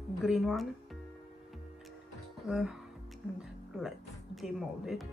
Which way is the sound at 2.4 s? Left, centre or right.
Centre.